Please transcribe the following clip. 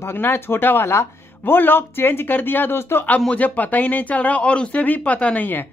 भगना है छोटा वाला, वो लॉक चेंज कर दिया दोस्तों। अब मुझे पता ही नहीं चल रहा और उसे भी पता नहीं है।